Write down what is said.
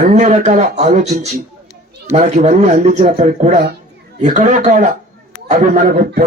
అన్ని రకాల ఆలోచించి మనకి ఇవన్నీ అందించినప్పటికి కూడా ఎక్కడో కాడ అవి మనకు.